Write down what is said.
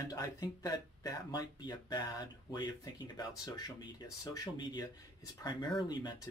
And I think that that might be a bad way of thinking about social media. Social media is primarily meant to